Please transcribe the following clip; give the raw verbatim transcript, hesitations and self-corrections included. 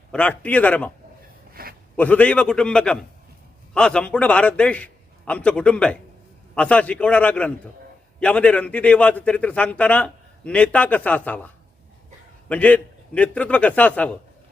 राष्ट्रीय धर्म, वसुधैव कुटुंबकम, हा संपूर्ण भारत देश आमचं कुटुंब आहे असा शिकवणारा ग्रंथ. यामध्ये रंतिदेवाचं चरित्र सांगताना नेता कसा असावा, म्हणजे नेतृत्व कसं असावं.